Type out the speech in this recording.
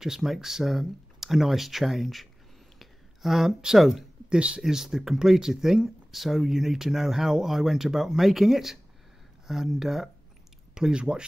Just makes a nice change. So this is the completed thing. So you need to know how I went about making it, and please watch.